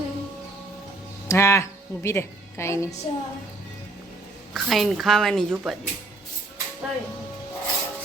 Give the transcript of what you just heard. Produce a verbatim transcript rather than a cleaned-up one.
હા, ઊભી રે, કાંઈ નહીં, ખાઈને ખાવાની જ ઉપાધિ.